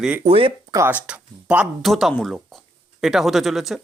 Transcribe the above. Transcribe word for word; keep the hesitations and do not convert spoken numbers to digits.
Webcast বাধ্যতামূলক এটা হতে চলেছে।